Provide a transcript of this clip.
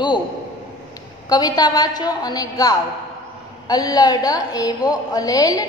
કવિતા વાંચો અને ગાઓ. અલ્લડ એવો અલેલ.